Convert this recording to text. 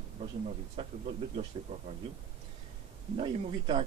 W Borzymowicach, w Bydgoszczy pochodził. No i mówi tak,